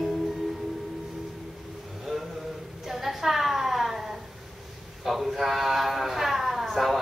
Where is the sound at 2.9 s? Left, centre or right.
Centre.